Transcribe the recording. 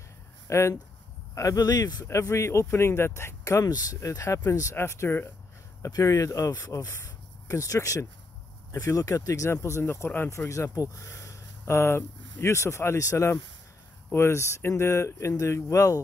And I believe every opening that comes, it happens after a period of constriction. If you look at the examples in the Quran, for example, Yusuf alayhi salam was in the well.